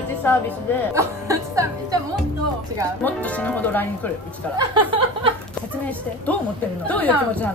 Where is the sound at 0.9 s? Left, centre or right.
Centre.